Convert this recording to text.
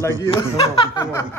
Like you. Come on, come on.